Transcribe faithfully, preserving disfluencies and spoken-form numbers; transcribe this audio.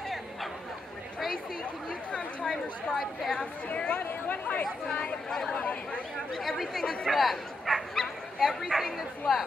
Tracy, can you come timer scribe fast? What, what height? Everything that's left. Everything that's left.